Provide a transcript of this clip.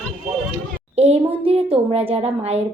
এই মন্দিরে তোমরা যারা মায়ের